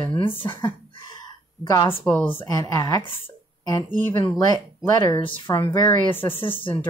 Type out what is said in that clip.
Gospels and Acts, and even letters from various assistant